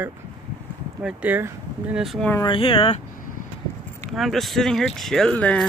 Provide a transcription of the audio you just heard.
Right there. And then this one right here. I'm just sitting here chilling.